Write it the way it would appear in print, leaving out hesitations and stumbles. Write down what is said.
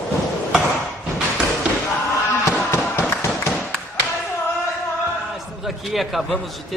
Estamos aqui, acabamos de ter.